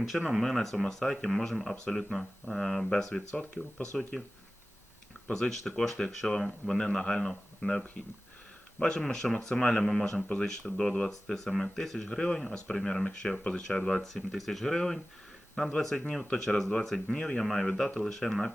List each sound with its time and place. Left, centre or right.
0.3 s speech: centre
1.7 s speech: centre
2.0 s speech: centre
5.3 s speech: centre
17.4 s speech: centre